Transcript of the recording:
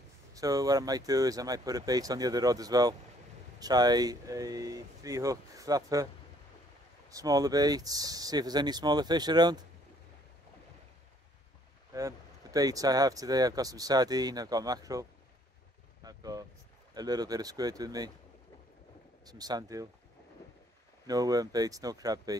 So what I might do is I might put a bait on the other rod as well. Try a 3-hook flapper, smaller baits, see if there's any smaller fish around. The baits I have today, I've got some sardine, I've got mackerel, I've got a little bit of squid with me, some sand eel. No worm baits, no crab baits.